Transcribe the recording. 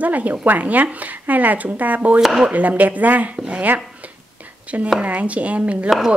Rất là hiệu quả nhé. Hay là chúng ta bôi lô hội để làm đẹp da. Đấy ạ. Cho nên là anh chị em mình lô hội.